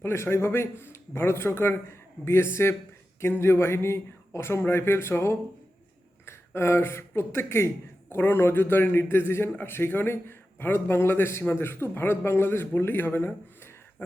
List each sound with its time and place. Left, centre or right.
0.0 s a man's voice: left